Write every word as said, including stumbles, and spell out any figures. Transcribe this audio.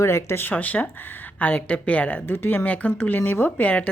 একটা শসা আর একটা পেয়ারা, দুটোই আমি এখন তুলে নেব। পেয়ারাটা।